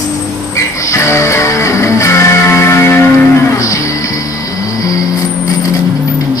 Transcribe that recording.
(no speech)